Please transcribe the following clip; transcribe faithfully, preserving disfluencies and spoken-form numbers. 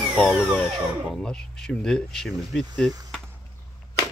Pahalı bayağı şampuanlar. Şimdi işimiz bitti.